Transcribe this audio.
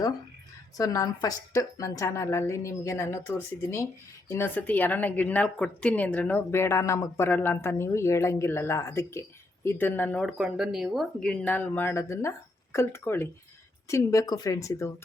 So ನಾನು first ನನ್ನ ಚಾನಲಲ್ಲಿ ನಿಮಗೆ ನಾನು ತೋರಿಸಿದ್ದೀನಿ. ಇನ್ನೊಂದು ಸತಿ ಯಾರನ್ನ ಗಿಣ್ಣಲ್ಲಿ ಕೊಡ್ತೀನಿ ಅಂದ್ರೂ ಬೇಡ, ನಮಗೆ ಬರಲ್ಲ ಅಂತ ನೀವು ಹೇಳಂಗಿಲ್ಲಲ್ಲ. ಅದಕ್ಕೆ ಇದನ್ನು ನೋಡಿಕೊಂಡು ನೀವು ಗಿಣ್ಣಲ್ಲಿ ಮಾಡೋದನ್ನು ಕಲ್ತ್ಕೊಳ್ಳಿ. ತಿನ್ನಬೇಕು ಫ್ರೆಂಡ್ಸ್ ಇದು.